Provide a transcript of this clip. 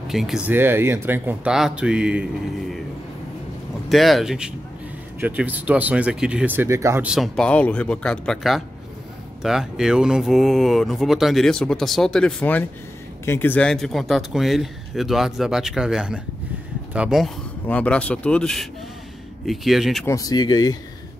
Quem quiser aí entrar em contato e até a gente já teve situações aqui de receber carro de São Paulo rebocado para cá, tá? Eu não vou botar o endereço, vou botar só o telefone. Quem quiser entre em contato com ele, Eduardo da Batcaverna. Tá bom? Um abraço a todos e que a gente consiga aí.